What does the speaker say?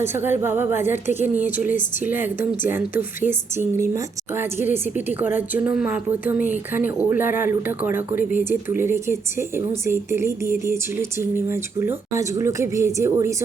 সকাল বাবা বাজার থেকে নিয়ে চলে এসেছিলো একদম জ্যান্ত ফ্রেশ চিংড়ি মাছ। তো আজকে রেসিপিটি করার জন্য মা প্রথমে এখানে ওল আর আলুটা কড়া করে ভেজে তুলে রেখেছে এবং সেই তেলেই দিয়ে দিয়েছিল চিংড়ি মাছগুলো। মাছগুলোকে ভেজে ওরই।